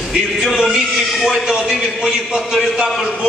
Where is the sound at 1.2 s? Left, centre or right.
Centre.